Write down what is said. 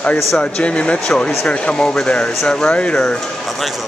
I guess Jamie Mitchell, he's going to come over there. Is that right? Or I think so.